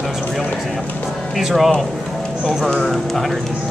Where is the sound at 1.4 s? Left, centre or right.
Centre.